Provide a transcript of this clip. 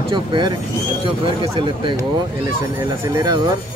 Chofer que se le pegó el acelerador.